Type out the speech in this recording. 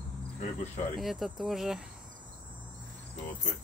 Какой шарик. Это тоже. Золотой.